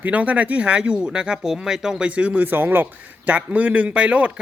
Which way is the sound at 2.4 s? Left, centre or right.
Right.